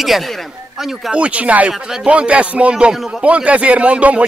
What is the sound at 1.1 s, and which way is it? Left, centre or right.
Speech, right.